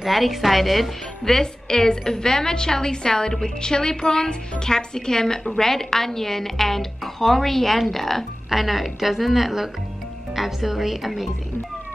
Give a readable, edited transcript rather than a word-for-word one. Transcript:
That excited. This is vermicelli salad with chili prawns, capsicum, red onion, and coriander. I know, doesn't that look absolutely amazing?